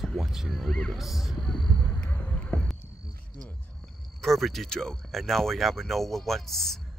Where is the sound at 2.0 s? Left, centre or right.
Centre.